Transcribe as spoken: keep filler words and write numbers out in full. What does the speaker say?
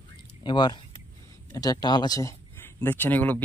এবার এটা একটা আল আছে, দেখছেন এগুলো।